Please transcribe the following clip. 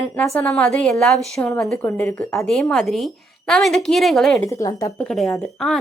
நான் சொன்ன மாதிரி எல்லா விஷயங்களும் வந்து கொண்டு இருக்குது. அதே மாதிரி நாம் இந்த கீரைகளை எடுத்துக்கலாம், தப்பு கிடையாது.